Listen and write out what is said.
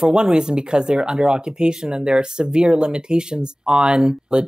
For one reason, because they're under occupation and there are severe limitations on